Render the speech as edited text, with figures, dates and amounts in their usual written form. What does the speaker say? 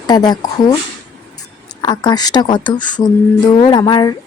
দেখো, আকাশটা কত সুন্দর। আমার।